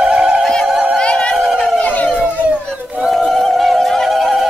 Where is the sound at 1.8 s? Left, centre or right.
Left.